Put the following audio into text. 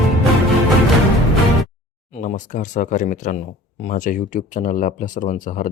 नमस्कार सहकारी मित्रांनो, माझ्या यूट्यूब चॅनलला आपल्या सर्वांचं हार्दिक.